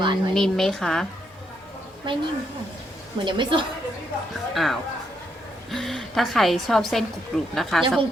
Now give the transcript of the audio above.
นิ่มไหมคะ ไม่นิ่มเท่าไหร่เหมือนยังไม่สุก อ้าว ถ้าใครชอบเส้นกรุบๆนะคะ ยังคง